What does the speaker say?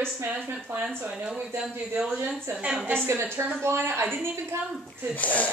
Risk management plan, so I know we've done due diligence, and I'm just gonna turn a blind eye. I didn't even come to.